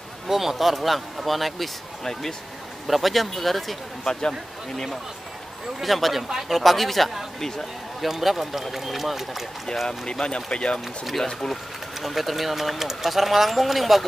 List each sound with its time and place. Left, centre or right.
0.3 s speech: centre
2.9 s speech: centre
4.0 s speech: centre
5.8 s speech: centre
7.3 s speech: centre
8.0 s speech: centre
10.2 s speech: left
12.0 s speech: centre